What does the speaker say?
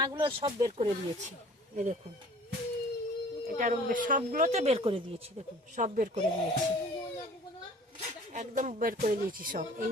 এগুলো সব বের করে দিয়েছি, এই দেখুন, এটার সবগুলোতে বের করে দিয়েছি, দেখুন সব বের করে দিয়েছি, একদম বের করে দিয়েছি সব। এই।